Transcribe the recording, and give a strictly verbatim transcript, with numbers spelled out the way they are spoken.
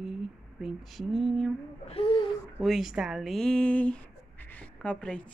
Ventinho. O Luiz tá ali. Com a pretinha.